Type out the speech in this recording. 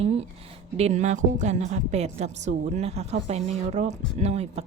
เด่นมาคู่กันนะคะ8กับ0นะคะ เข้าไปในรอบน้อยป